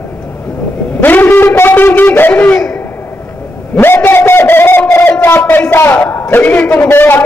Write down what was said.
1.5-1.5 कोटीची थैली, नेत्याचा गौरव करायचा पैसा थैलीतून गोळा.